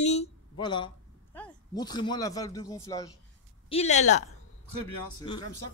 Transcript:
Voilà. Montrez-moi la valve de gonflage. Il est là. Très bien, c'est comme ça.